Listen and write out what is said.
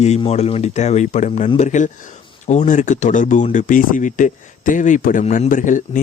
Model வண்டி தேவைப்படும் நண்பர்கள் ஓனருக்கு தொடர்பு கொண்டு பேசிவிட்டு தேவைப்படும் நண்பர்கள்.